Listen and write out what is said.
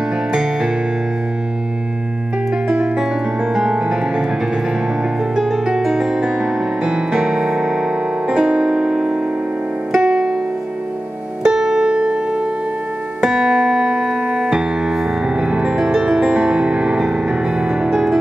(no speech)